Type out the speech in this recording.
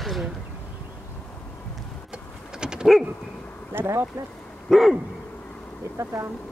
Släpp vapnet. Titta fram.